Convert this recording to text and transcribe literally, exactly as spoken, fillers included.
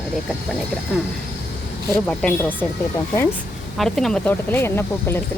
அப்படியே கட் பண்ணிக்கிறேன். ஒரு பட்டன் ரோஸ் எடுத்துக்கிட்டேன் ஃப்ரெண்ட்ஸ். அடுத்து நம்ம தோட்டத்தில் என்ன பூக்கள் இருக்குன்னு.